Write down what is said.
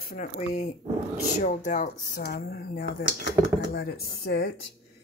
Definitely chilled out some now that I let it sit.